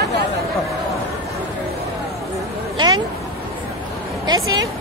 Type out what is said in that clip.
Leng, Desi.